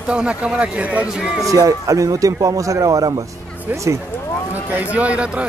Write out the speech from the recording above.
Una cámara aquí detrás. Sí, al mismo tiempo vamos a grabar ambas. ¿Sí? Sí. Sino que ahí sí va a ir a través.